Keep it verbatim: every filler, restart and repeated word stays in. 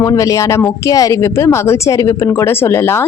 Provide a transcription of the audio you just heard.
முன் வெளியான முக்கிய அறிவிப்பு, மகிழ்ச்சி அறிவிப்புன்னு கூட சொல்லலாம்.